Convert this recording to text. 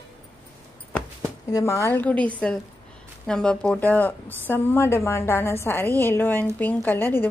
இது மால்குடி சில்க் நம்ம போட்ட செம்ம டிமாண்டான saree, yellow and pink colour. இது.